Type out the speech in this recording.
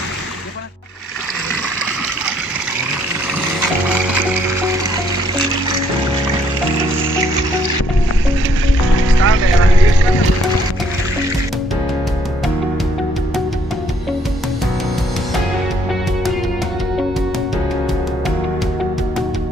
Daerah ieu kan.